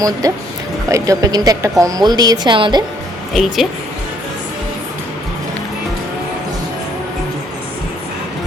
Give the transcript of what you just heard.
মধ্যে হোয়াইট টপে কিন্তু একটা কম্বল দিয়েছে আমাদের, এই যে।